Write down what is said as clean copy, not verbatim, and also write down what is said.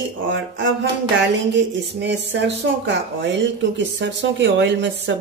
और अब हम डालेंगे इसमें सरसों का ऑयल, क्योंकि सरसों के ऑयल में सब।